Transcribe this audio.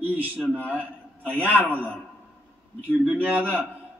Işlemäge taýýar bolar. Bütin dünýäde.